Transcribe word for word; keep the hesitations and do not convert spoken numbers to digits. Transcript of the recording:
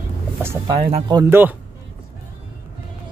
Basta tayo ng kondo.